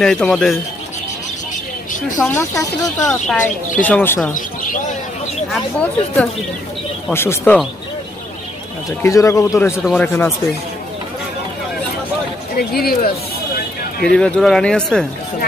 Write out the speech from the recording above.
এই তোমাদের সমস্যা ছিল তো তাই। কি সমস্যা? আব্বু অসুস্থ ছিল। অসুস্থ? আচ্ছা, কি জোড়া কবুতর রয়েছে তোমার এখানে আজকে? এটা গিরিবাজ। গিরিবাজ জোড়া রানিং আছে?